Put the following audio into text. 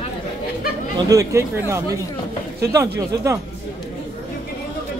I'm gonna do the cake right now, amigo. Sit down, Gio, sit down.